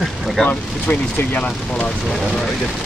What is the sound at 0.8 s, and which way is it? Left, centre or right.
Speech, left.